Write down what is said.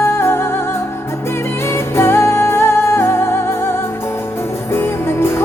I did it love, and it feel like you're.